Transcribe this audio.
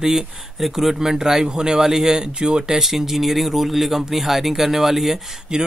Recruitment drive होने वाली है, जो test engineering role के लिए कंपनी हायरिंग करने वाली है।